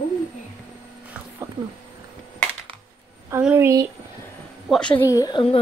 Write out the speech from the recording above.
Fuck no. I'm gonna watch the. I'm